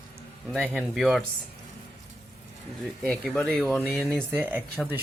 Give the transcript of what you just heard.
দেখেন ভিউয়ার্স, একেবারেই ও নিয়ে নিছে একসাথে।